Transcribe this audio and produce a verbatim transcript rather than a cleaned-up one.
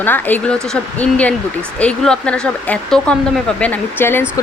না, এইগুলো হচ্ছে সব ইন্ডিয়ান বুটিক্স। এইগুলো আপনারা সব এত কম দামে পাবেন, আমি চ্যালেঞ্জ করে।